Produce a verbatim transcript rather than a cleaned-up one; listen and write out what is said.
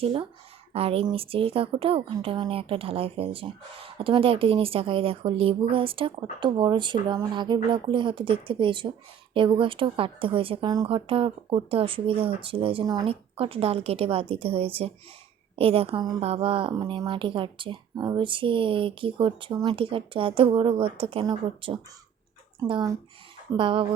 ছিল। আর এই মিস্ত্রি কাকুটা ওখানটা মানে একটা ঢালাই ফেলছে। আর তোমাদের একটা জিনিস দেখাই, দেখো লেবু গাছটা কত বড় ছিল, আমার আগের ব্লগগুলো হয়তো দেখতে পেয়েছো। লেবু গাছটাও কাটতে হয়েছে, কারণ ঘরটা করতে অসুবিধা হচ্ছিলো, এই জন্য অনেক কটা ডাল কেটে বাদ দিতে হয়েছে। এই দেখো আমার বাবা মানে মাটি কাটছে। আমি বলছি কী করছো, মাটি কাটছো, এত বড় গর্ত কেন করছো? তখন বাবা।